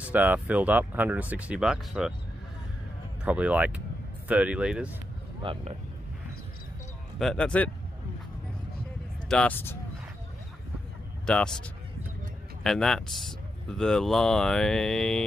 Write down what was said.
Filled up, 160 bucks for probably like 30 liters. I don't know. But that's it. Dust. Dust. And that's the line.